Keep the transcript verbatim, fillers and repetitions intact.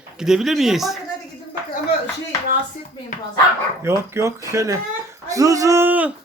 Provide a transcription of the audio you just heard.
Gidebilir miyiz? Bakın hadi gidin bakın ama şey rahatsız etmeyin fazla. Yok yok şöyle. Zuzu.